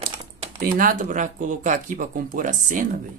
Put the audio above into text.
Tem nada pra colocar aqui pra compor a cena, velho.